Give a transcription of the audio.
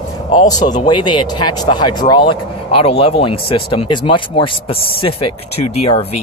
Also, the way they attach the hydraulic auto-leveling system is much more specific to DRV.